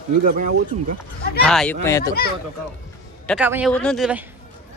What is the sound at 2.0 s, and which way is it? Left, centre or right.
Speech, left.